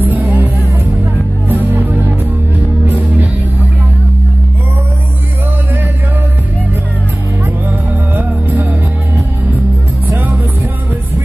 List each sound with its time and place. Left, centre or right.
0.0 s music: right
1.5 s music: right
8.1 s music: right
10.1 s music: right